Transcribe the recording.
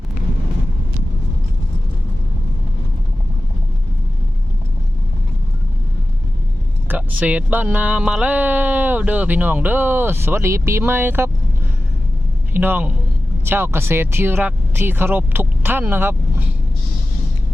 เกษตรบ้านนามาแล้วเด้อพี่น้องเด้อสวัสดีปีใหม่ครับ พี่น้องชาวเกษตรที่รักที่เคารพทุกท่านนะครับ